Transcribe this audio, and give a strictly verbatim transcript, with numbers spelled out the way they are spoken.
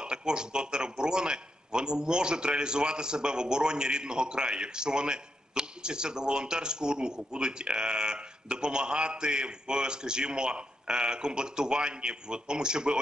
Також до тероборони, вони можуть реалізувати себе в обороні рідного краю. Якщо вони долучаться до волонтерського руху, будуть е, допомагати в, скажімо, е, комплектуванні, в тому, щоб